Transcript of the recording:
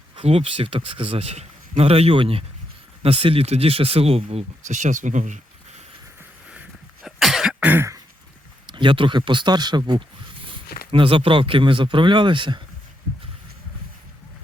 Хлопців, так сказати, на районі, на селі, тоді ще село було. Це зараз воно вже. Я трохи постарше був. На заправки ми заправлялися.